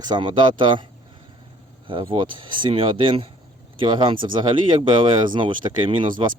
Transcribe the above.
Само дата. Вот, 7,1 кілограм це взагалі, якби, але знову ж таки мінус 2.